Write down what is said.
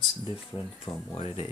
It's different from what it is.